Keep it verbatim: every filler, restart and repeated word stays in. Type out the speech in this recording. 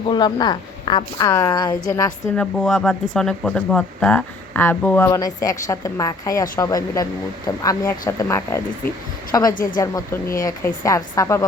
বললাম না, যে নাসরিনা বউয়া বাদ দিছে অনেক পদের ভর্তা আর বউয়া বানাইছে একসাথে মাখাই, আর সবাই মিলে আমি আমি একসাথে মাখাই দিছি, সবাই যে যার মতো নিয়ে খাইছে। আর সাপা।